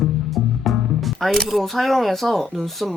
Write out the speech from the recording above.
아이브로우 사용해서 눈썹.